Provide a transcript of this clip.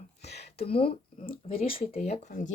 Тому вирішуйте, як вам.